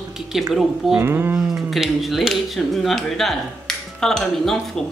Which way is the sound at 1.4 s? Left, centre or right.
Centre.